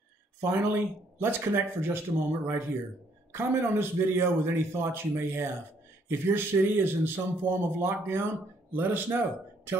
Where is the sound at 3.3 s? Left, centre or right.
Right.